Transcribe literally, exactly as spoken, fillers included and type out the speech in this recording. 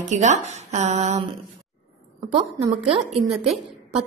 വായിക്കുക. അപ്പോൾ നമുക്ക് ഇന്നത്തെ.